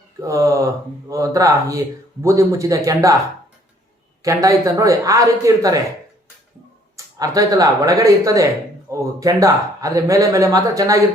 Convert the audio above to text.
ಒಂಥರ ಈ ಬೂದಿ ಮುಚ್ಚಿದ ಕೆಂಡ ಕೆಂಡ ಇತ್ತು ನೋಡಿ, ಆ ರೀತಿ ಇರ್ತಾರೆ. ಅರ್ಥ ಆಯ್ತಲ್ಲ? ಒಳಗಡೆ ಇರ್ತದೆ ಕೆಂಡ, ಆದರೆ ಮೇಲೆ ಮೇಲೆ ಮಾತ್ರ ಚೆನ್ನಾಗಿರ್ತದೆ.